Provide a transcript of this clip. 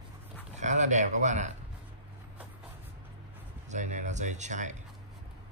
Khá là đẹp các bạn ạ. Giày này là giày chạy.